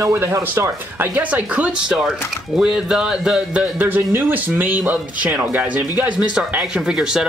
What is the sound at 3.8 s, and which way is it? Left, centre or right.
Speech, right.